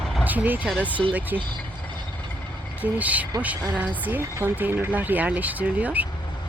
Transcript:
Kilik arasındaki geniş boş araziye konteynerler yerleştiriliyor.